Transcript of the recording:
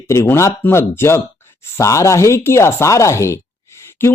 त्रिगुणात्मक जग सार आहे की असार आहे? किंवा